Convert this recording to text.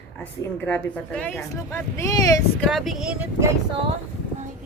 As in, grabe pa talaga. Guys, look at this. Grabing init, guys, oh.